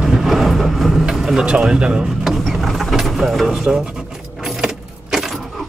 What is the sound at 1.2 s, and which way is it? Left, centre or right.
Speech, centre.